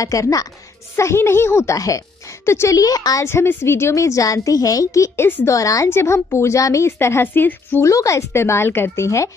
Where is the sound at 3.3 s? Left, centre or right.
Left.